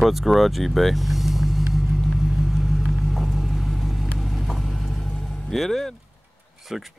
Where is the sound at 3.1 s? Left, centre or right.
Centre.